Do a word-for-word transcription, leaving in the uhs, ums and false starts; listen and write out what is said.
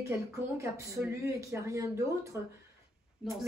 Quelconque, absolue, et qu'il n'y a rien d'autre. Non.